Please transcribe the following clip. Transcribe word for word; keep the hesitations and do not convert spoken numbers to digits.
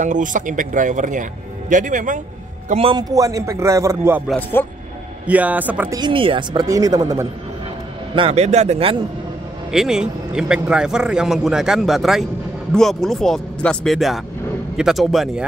Ngerusak impact drivernya. Jadi memang kemampuan impact driver dua belas volt ya seperti ini ya, seperti ini teman-teman. Nah, beda dengan ini impact driver yang menggunakan baterai dua puluh volt, jelas beda. Kita coba nih ya.